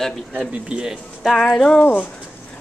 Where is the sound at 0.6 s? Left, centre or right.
Right.